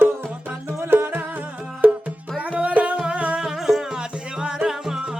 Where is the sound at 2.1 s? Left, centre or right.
Centre.